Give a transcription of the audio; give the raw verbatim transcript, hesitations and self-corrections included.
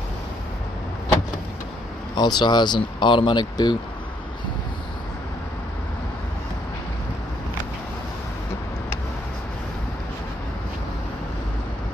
Also has an automatic boot.